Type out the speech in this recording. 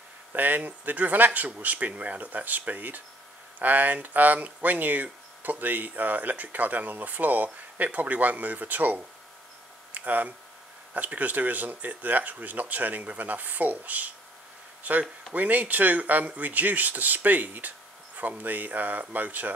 then the driven axle will spin round at that speed, and when you put the electric car down on the floor, it probably won't move at all. That's because the axle is not turning with enough force. So we need to reduce the speed from the motor.